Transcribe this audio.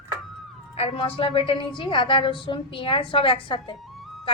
আর মশলা বেটে নিয়েছি, আদা রসুন পেঁয়াজ সব একসাথে।